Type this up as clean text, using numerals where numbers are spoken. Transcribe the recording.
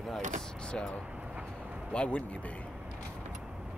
Nice, so why wouldn't you be?